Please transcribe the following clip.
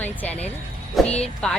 My channel. বিয়ের part.